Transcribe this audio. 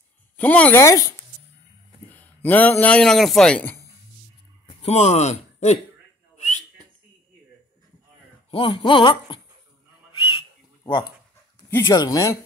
Come on, guys. No, now you're not going to fight. Come on. Hey. Come on, come on, Rock. Rock. Each other, man.